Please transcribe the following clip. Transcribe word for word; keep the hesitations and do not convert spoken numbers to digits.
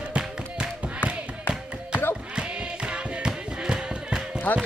ግራው።